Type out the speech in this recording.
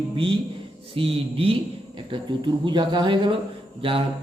BCD একটা চতুর্ভুজ আঁকা হয়ে গেল, যার